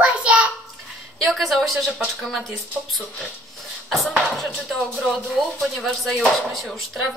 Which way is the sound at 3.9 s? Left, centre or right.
Centre.